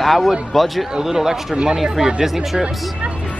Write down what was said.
I would budget a little extra money for your Disney trips.